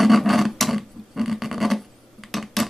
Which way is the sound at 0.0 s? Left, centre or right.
Centre.